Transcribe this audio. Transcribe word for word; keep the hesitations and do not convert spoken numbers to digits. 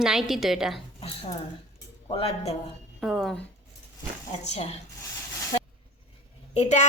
Nightie তো এটা। হ্যাঁ, কলার দেওয়া। ও। আচ্ছা, এটা।